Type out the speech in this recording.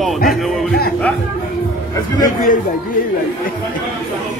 Daniel, hein? Excusez-moi. Kriyé bay, kriyé bay.